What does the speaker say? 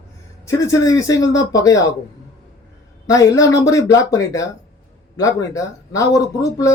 சின்ன சின்ன விஷயங்கள் தான் பகையாகும். நான் எல்லா நம்பரையும் பிளாக் பண்ணிட்டேன். நான் ஒரு குரூப்பில்.